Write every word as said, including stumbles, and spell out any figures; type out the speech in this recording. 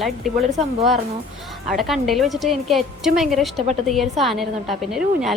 അടിപൊളി ഒരു സംഭവമായിരുന്നു. അവിടെ കണ്ടതിൽ വെച്ചിട്ട് എനിക്ക് ഏറ്റവും ഭയങ്കര ഇഷ്ടപ്പെട്ടത് ഈ ഒരു സാധനമായിരുന്നു കേട്ടോ. പിന്നെ ഒരു ഊഞ്ഞാൽ.